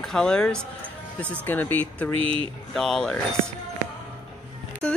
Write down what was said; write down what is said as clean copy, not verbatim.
Colors. This is going to be $3. So